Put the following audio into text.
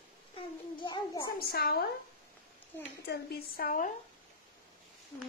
Some sour? Yeah. It's a bit sour.